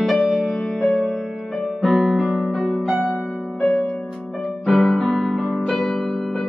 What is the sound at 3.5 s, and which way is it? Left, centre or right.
Music, left.